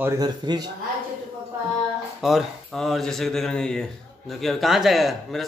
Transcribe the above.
और इधर फ्रिज और जैसे कि देख रहे हैं ये जो कि अभी कहाँ जाएगा मेरा।